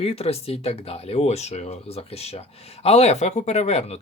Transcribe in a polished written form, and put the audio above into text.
Хитрості і так далі. Ось що його захищає. Але феху перевернуто.